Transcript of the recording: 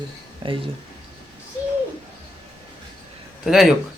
এই যে। তো যাই হোক।